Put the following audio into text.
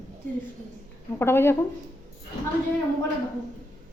30 minute. কটা বাজে এখন? আমি জানি না, মোবাইলে দেখো।